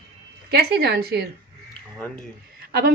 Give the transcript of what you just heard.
कैसे जानशेर? हाँ जी। अब हम।